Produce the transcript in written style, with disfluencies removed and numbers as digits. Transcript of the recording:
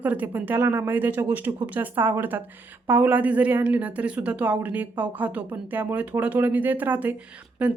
करते, पण त्याला ना मैद्याच्या गोष्टी खूप जास्त आवडतात. पावलादी जरी आणली ना तरीसुद्धा तो आवडीने एक पाव खातो, पण त्यामुळे थोडं थोडं मी देत राहते. पण.